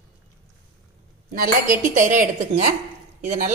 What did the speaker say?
நல்லா கெட்டி தயிராக எடுத்துக்கங்க. இதை நல்லா